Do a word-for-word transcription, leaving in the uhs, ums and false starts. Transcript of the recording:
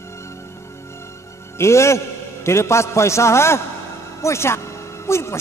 ए, तेरे पास पैसा है? पैसा?